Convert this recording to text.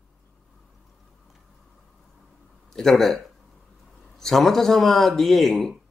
එතකොට සමත සමාධියෙන්.